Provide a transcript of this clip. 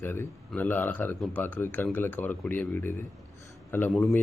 நல்லா அழகாக இருக்கும் பார்க்குறதுக்கு, கண்களை கவரக்கூடிய வீடு இது. நல்லா முழுமையாக.